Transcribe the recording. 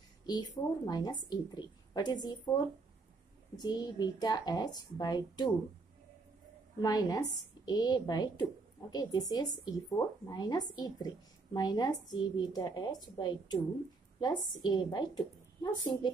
E4 minus E3. What is E4? G beta H by 2 minus A by 2. Okay, this is E4 minus E3 minus G beta H by 2 plus A by 2. Now simplify.